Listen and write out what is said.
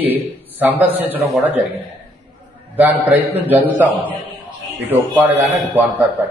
సందర్శించడం కూడా జరిగింది. దాని ప్రయత్నం జరుగుతూ ఉంది, ఇటు ఉప్పాడు కానీ అటు కోనపాపపేట.